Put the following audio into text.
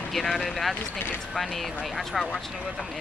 Get out of it. I just think it's funny. Like, I try watching it with them.